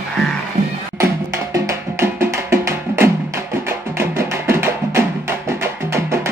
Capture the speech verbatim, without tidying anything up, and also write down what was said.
(no speech)